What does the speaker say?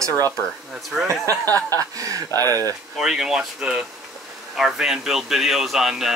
Upper. That's right. Or you can watch our van build videos on